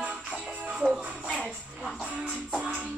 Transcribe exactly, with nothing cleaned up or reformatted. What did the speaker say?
Four and one, two, three.